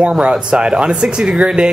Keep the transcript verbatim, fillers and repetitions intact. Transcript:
Warmer outside. On a sixty degree day,